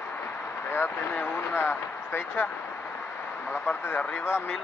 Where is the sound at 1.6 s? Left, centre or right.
Left.